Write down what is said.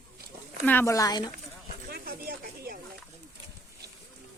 มาบ่หลายเนาะ มาเขาเดียวกับเหี่ยวเลย